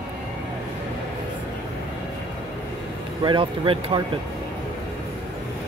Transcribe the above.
Right off the red carpet.